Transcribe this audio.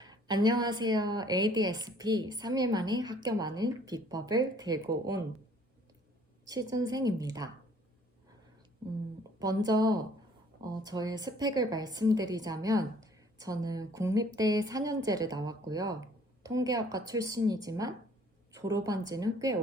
안녕하세요. ADSP 3일 만에 합격하는 비법을 들고 온 취준생입니다. 먼저 저의 스펙을 말씀드리자면 저는 국립대 4년제를 나왔고요. 통계학과 출신이지만 졸업한 지는 꽤